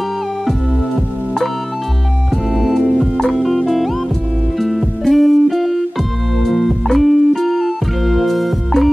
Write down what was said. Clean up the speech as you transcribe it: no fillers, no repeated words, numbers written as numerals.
(no speech)